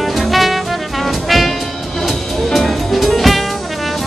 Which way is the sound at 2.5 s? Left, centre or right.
Centre.